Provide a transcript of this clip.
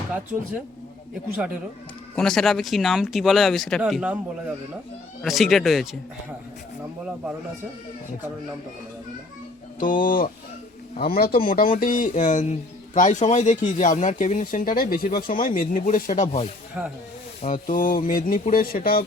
কাজ চলছে 21-18। কোনো সেট আপে কি নাম কি বলা যাবে সেট আপটি? না, নাম বলা যাবে না। ওটা সিক্রেট হয়েছে। হ্যাঁ, নাম বলা বারণ আছে, সে কারণে নামটা বলা যাবে না। তো আমরা তো মোটামুটি প্রায় সময় দেখি যে আপনার ক্যাবিনেট সেন্টারে বেশিরভাগ সময় মেদিনীপুরের সেটা হয়। হ্যাঁ। তো মেদিনীপুরের সেটা।